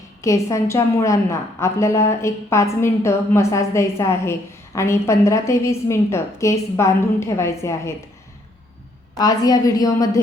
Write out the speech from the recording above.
केसांच्या मुळांना आपल्याला एक 5 मिनटं मसाज द्यायचा आहे आणि 15 ते 20 मिनटं केस बांधून ठेवायचे आहेत. आज या व्हिडिओमध्ये.